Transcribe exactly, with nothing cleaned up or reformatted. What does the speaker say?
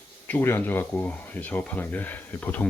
쭈그리 앉아갖고 이 작업하는 게 보통.